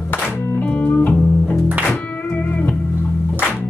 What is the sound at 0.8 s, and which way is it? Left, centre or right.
Music, left.